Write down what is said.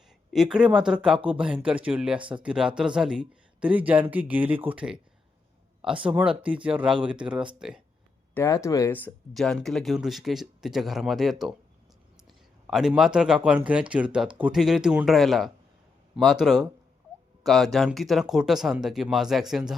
इकडे मात्र काकू भयंकर चिडले असतात की रात्र झाली तरी जानकी गेली कुठे, असं म्हणत ती तिच्यावर राग व्यक्त करत असते. त्याच वेळेस जानकीला घेऊन ऋषिकेश तिच्या घरामध्ये येतो आणि मात्र काकू आणखीनच चिडतात, कुठे गेली ती उंडरायला. मात्र का जानकी त्याला खोटं सांगतं की माझा ॲक्सिडेंट.